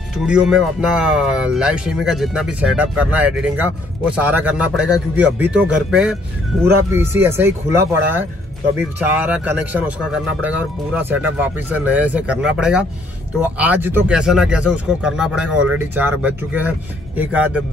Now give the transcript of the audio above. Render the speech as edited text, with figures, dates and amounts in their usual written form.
Studio में अपना live streaming का जितना भी सेटअप करना है, एडिटिंग का, वो सारा करना पड़ेगा, क्योंकि अभी तो घर पे पूरा पीसी ऐसे ही खुला पड़ा है। तो अभी सारा कनेक्शन उसका करना पड़ेगा और पूरा सेटअप वापस से नए से करना पड़ेगा। तो आज तो कैसे ना कैसे उसको करना पड़ेगा। ऑलरेडी 4 बज चुके हैं, एक आध।